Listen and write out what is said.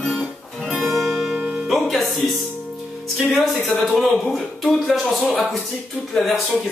Donc case 6. Ce qui est bien, c'est que ça va tourner en boucle toute la chanson acoustique, toute la version qui